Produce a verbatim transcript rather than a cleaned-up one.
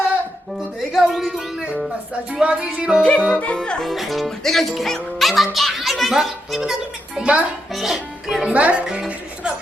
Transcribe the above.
또 내가 우리 동네 마사지 왕이지로. 됐어 됐어. 엄마, 내가 해줄게. 아이고 아이고 아이고. 엄마. 아이고 나 동네. 엄마, 엄마.